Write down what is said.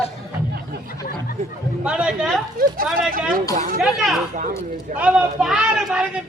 வாடகை வாடகை. ஏண்டா அவன் பாரு மறக்க.